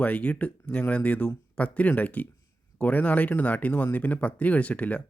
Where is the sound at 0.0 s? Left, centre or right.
Left.